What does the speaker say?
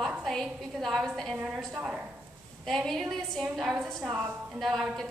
Black Plague because I was the inn owner's daughter. They immediately assumed I was a snob and that I would get